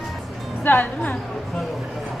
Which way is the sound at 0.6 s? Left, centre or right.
Left.